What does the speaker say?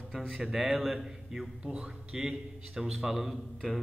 Importância dela e o porquê estamos falando tanto.